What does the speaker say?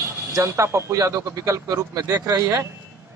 जनता पप्पू यादव को विकल्प के रूप में देख रही है।